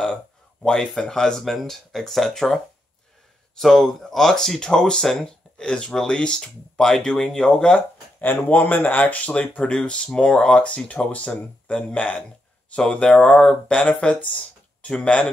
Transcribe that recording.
wife and husband, etc. So oxytocin is released by doing yoga, and women actually produce more oxytocin than men. So there are benefits to men.